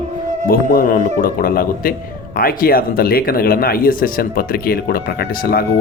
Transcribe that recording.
ಬಹುಮಾನವನ್ನು ಕೂಡ ಕೊಡಲಾಗುತ್ತೆ. ಆಯ್ಕೆಯಾದಂಥ ಲೇಖನಗಳನ್ನು ISSN ಪತ್ರಿಕೆಯಲ್ಲಿ ಕೂಡ ಪ್ರಕಟಿಸಲಾಗುವುದು.